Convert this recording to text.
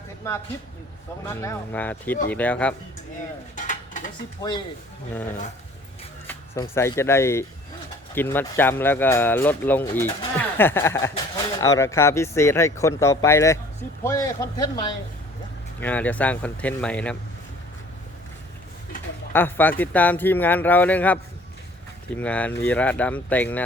เสร็จมาทิศอีกสองนัดแล้ว มาอาทิตย์อีกแล้วครับ เออเดี๋ยวสิพย สงสัยจะได้กินมัดจำแล้วก็ลดลงอีก เอาราคาพิเศษให้คนต่อไปเลย สิพยคอนเทนต์ใหม่ เดี๋ยวสร้างคอนเทนต์ใหม่นะครับอ่ะฝากติดตามทีมงานเรานะครับ ทีมงานวีระดำแต่งนะ